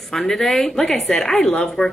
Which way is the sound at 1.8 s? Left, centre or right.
Left.